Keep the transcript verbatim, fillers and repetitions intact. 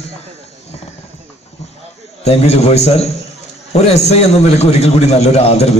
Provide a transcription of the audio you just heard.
Thank you Jiboy sir. ഒരു S I എന്ന നിലയ്ക്ക് ഒരിക്കൽ കൂടി നല്ലൊരു ആദരവ്.